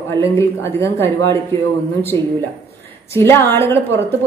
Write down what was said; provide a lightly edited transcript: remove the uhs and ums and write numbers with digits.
അല്ലെങ്കിൽ അധികം കരുവാളിക്കുകയോ ഒന്നും ചെയ്യൂല. ചില ആളുകൾ പുറത്ത്.